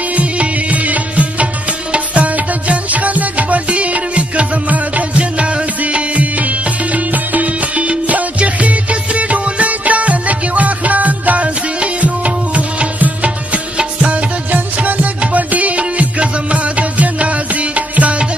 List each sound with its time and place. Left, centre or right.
0.1 s music: right
14.5 s music: right